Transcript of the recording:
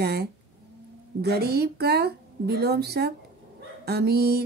गरीब का विलोम शब्द अमीर।